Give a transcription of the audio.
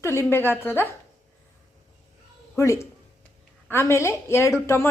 ಲಿಂಬೆ ಗಾತ್ರದ ಹುಳಿ, ಆಮೇಲೆ 2 ಟೊಮೊಟೊ.